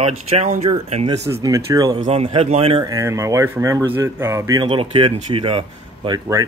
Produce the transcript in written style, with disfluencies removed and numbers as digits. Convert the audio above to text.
Dodge Challenger, and this is the material that was on the headliner, and my wife remembers it being a little kid, and she'd like write